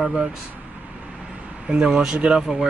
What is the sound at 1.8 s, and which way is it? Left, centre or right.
Speech, centre.